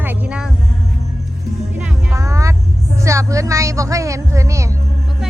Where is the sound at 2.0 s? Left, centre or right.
Centre.